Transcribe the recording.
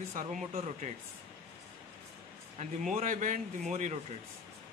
The servomotor rotates, and the more I bend, the more it rotates.